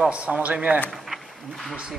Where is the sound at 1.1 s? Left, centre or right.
Centre.